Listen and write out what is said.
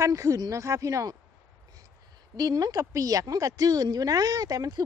ทันขึ้นนะคะ พี่น้อง ดินมันก็เปียก มันก็จื้นอยู่นะ แต่มันคือ